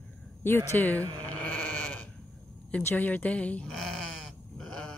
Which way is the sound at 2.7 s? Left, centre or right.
Left.